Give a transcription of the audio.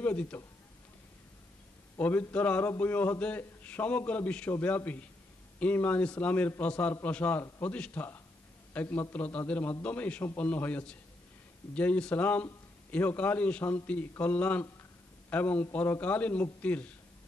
নিবেদিত। পবিত্র আরব ভূমি হতে সমগ্র বিশ্বব্যাপী ঈমান ইসলামের প্রচার প্রসার প্রতিষ্ঠা একমাত্র তাদের মাধ্যমেই সম্পন্ন হয়েছে। যে ইসলাম ইহকালীন শান্তি, কল্যাণ এবং পরকালীন মুক্তির।